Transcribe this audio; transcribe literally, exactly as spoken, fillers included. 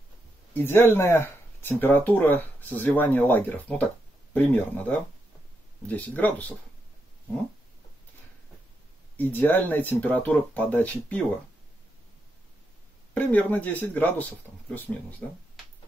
Идеальная температура созревания лагеров, ну так, примерно, да, десять градусов. Идеальная температура подачи пива. Примерно десять градусов, там, плюс-минус, да.